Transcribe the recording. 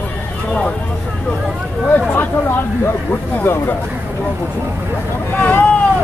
ঘুরছি তো আমরা।